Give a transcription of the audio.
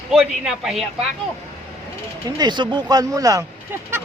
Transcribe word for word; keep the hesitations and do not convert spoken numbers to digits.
O di napahiya pa ako. Hindi, subukan mo lang.